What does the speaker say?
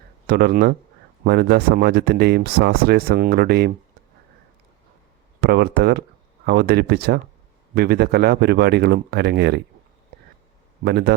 തുടർന്ന് വനിതാ സമാജത്തിന്റെയും സ്വാശ്രയ സംഘങ്ങളുടെയും പ്രവർത്തകർ അവതരിപ്പിച്ച വിവിധ കലാപരിപാടികളും അരങ്ങേറി. വനിതാ.